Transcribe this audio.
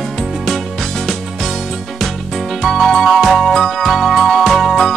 (no speech)